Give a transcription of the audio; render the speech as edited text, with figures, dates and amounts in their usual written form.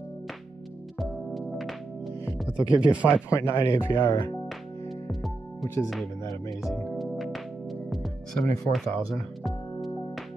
But they'll give you a 5.9 APR, which isn't even that amazing. 74,000.